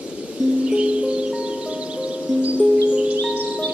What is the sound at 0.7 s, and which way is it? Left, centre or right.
Music, right.